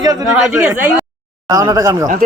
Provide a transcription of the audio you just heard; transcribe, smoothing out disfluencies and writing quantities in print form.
ঠিক আছে। এখন একটা গান গাও।